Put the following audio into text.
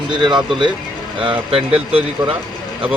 মন্দিরের আদলে প্যান্ডেল তৈরি করা এবং।